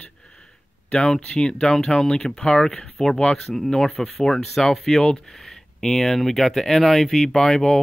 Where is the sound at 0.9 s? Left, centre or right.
Centre.